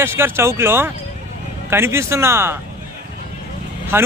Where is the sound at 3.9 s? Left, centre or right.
Centre.